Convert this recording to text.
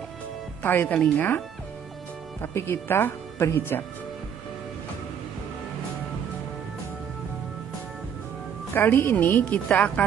tali telinga, tapi kita berhijab. Kali ini kita akan